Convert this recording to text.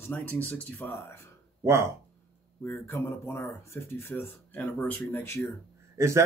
It's 1965. Wow. We're coming up on our 55th anniversary next year. Is that